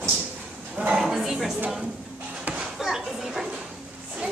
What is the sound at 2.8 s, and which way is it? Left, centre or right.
Speech, centre.